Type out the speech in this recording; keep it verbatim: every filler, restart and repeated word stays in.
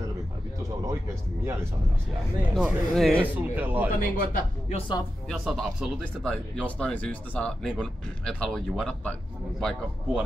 Selvinpäin. Vittu, se on oikeesti mielisairas jätkä. No, niin. Sulkee Mutta niinku, että jos sä oot, jos sä oot absolutisti tai jostain syystä sä niinku, et halua juoda tai vaikka puoli.